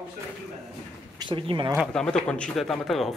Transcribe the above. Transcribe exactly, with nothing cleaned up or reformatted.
Už se vidíme, ne? Už se vidíme, no, tamhle to končí, to je tamhle ta rohovka.